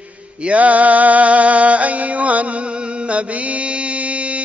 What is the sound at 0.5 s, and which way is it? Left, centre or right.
Music, right.